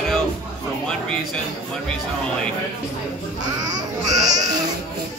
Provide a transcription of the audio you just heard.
For one reason, one reason only.